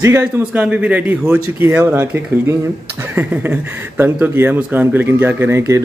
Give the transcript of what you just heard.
जी guys, तो मुस्कान भी ready हो चुकी है और आंखें खुल गई हैं। तंग तो किया है मुस्कान को, लेकिन क्या करें कि।